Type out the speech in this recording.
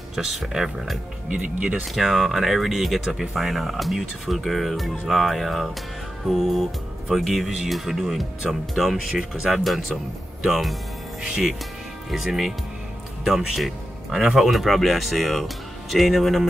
Just forever. Like, you just can't, and every day you get up, you find a beautiful girl who's loyal, who forgives you for doing some dumb shit, because I've done some dumb shit. You see me? Dumb shit. And if I wanna probably I say, yo, Jay never know.